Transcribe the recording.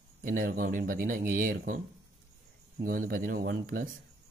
என்ன இருக்கும் அப்படின்னு பார்த்தீங்கன்னா, இங்கே ஏ இருக்கும். இங்கே வந்து பார்த்தீங்கன்னா 1 ப்ளஸ்.